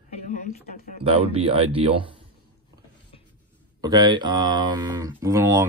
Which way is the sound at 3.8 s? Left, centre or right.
Centre.